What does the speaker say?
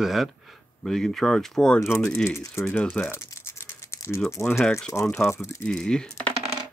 That, but he can charge forwards onto E, so he does that. Use up one hex on top of E.